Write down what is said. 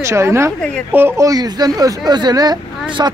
Çayına. O yüzden özele sat.